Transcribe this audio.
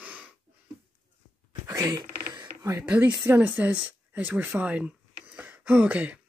Okay, my police scanner says as we're fine. Oh, okay.